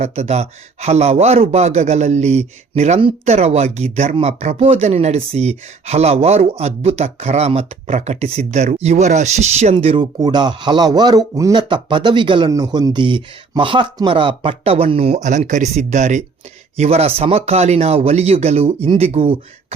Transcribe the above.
ಭಾರತದ ಹಲವಾರು ಭಾಗಗಳಲ್ಲಿ ನಿರಂತರವಾಗಿ ಧರ್ಮ ಪ್ರಬೋಧನೆ ನಡೆಸಿ ಹಲವಾರು ಅದ್ಭುತ ಕರಾಮತ್ ಪ್ರಕಟಿಸಿದ್ದರು. ಇವರ ಶಿಷ್ಯಂದಿರು ಕೂಡ ಹಲವಾರು ಉನ್ನತ ಪದವಿಗಳನ್ನು ಹೊಂದಿ ಮಹಾತ್ಮರ ಪಟ್ಟವನ್ನು ಅಲಂಕರಿಸಿದ್ದಾರೆ. ಇವರ ಸಮಕಾಲೀನ ವಲಿಯುಗಳು ಇಂದಿಗೂ.